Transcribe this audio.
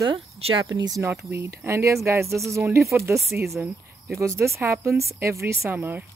The Japanese knotweed. And yes guys, this is only for this season because this happens every summer.